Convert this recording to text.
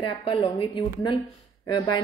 आपका लॉन्गिट्यूडनल।